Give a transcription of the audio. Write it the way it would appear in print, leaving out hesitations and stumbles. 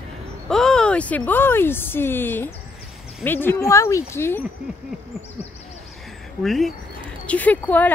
Oh, c'est beau ici. Mais dis-moi, Wiki. Oui. Tu fais quoi?